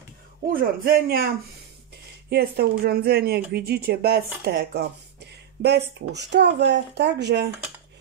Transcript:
Urządzenia. Jest to urządzenie, jak widzicie, bez tego, beztłuszczowe, także.